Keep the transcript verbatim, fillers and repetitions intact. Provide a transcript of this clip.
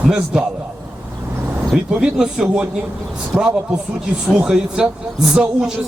Не здали. Відповідно, сьогодні справа по суті слухається за участю.